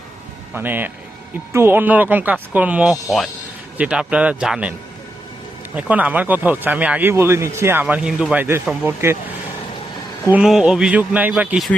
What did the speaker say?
মানে একটু অন্যরকম কাজকর্ম হয়, যেটা আপনারা জানেন। এখন আমার কথা হচ্ছে, আমি আগেই বলে নিচ্ছি, আমার হিন্দু ভাইদের সম্পর্কে কোনো অভিযোগ নাই বা কিছুই।